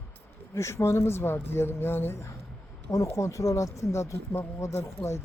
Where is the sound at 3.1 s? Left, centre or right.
Left.